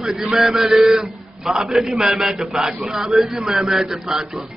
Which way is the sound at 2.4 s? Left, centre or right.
Right.